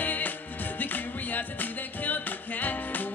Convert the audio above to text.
The curiosity that killed the cat.